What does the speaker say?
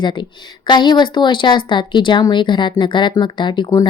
जाते. काही वस्तू अशा असतात की ज्यामुळे घरात नकारात्मकता टिकून.